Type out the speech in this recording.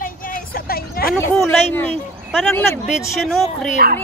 Ano kulay ni? Parang nag-beige yun, oh, cream.